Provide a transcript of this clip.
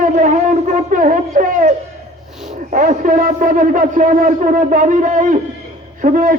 বহন করতে হচ্ছে। আজকের আপনাদের কাছে আমার কোনো দাবি নেই, শুধু।